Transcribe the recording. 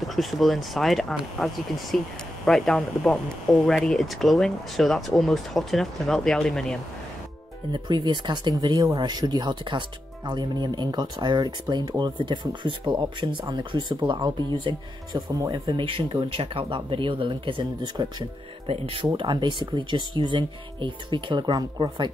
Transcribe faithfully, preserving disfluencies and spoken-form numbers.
The crucible inside, and as you can see right down at the bottom already it's glowing, so that's almost hot enough to melt the aluminium. In the previous casting video where I showed you how to cast aluminium ingots, I already explained all of the different crucible options and the crucible that I'll be using, so for more information go and check out that video, the link is in the description. But in short, I'm basically just using a three kilogram graphite